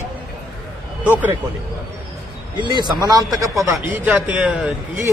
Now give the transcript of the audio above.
ಟೋಕ್ರೆ ಕೋಲಿ. ಇಲ್ಲಿ ಸಮಾನಾಂತಕ ಪದ ಈ ಜಾತಿಯ ಈ.